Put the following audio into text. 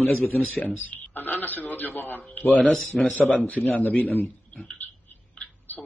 من أثبت الناس في أنس. عن أنس رضي الله عنه. وأنس من السبع المكثرين عن النبي الأمين.